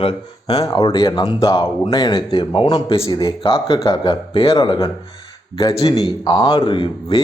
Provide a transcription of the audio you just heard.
அவருடைய நந்தா, உன்னை நினைத்து, மௌனம் பேசியதே, காக்க காக்க, பேரழகன், கஜினி, ஆறு,